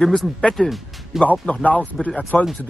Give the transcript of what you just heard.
Wir müssen betteln, überhaupt noch Nahrungsmittel erzeugen zu dürfen.